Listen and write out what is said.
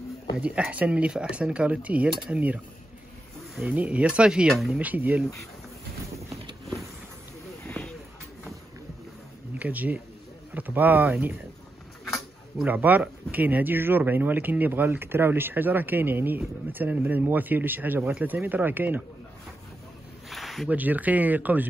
هذه أحسن مليفه، أحسن qualité هي الأميرة، يعني هي صيفية، يعني ماشي ديال، يعني كتجي رطبه يعني. والعبار كاين هذه 42، ولكن اللي بغى الكثرة ولا شي حاجة راه كاين، يعني مثلا بنادم موافي ولا شي حاجة بغى 3 متر راه كاينه، وكتجي رقيقه.